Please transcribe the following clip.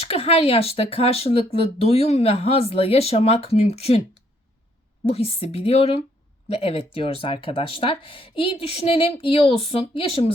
Aşkı her yaşta karşılıklı doyum ve hazla yaşamak mümkün. Bu hissi biliyorum ve evet diyoruz arkadaşlar. İyi düşünelim, iyi olsun. Yaşımız